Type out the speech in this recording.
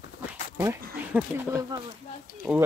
Ouais. Ouais.